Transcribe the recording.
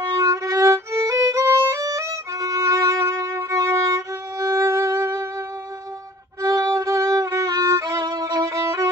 (no speech)